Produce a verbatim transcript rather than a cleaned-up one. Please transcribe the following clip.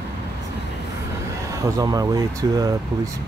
I was on my way to the police.